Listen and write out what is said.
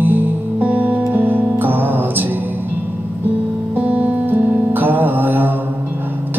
어디까지 가야.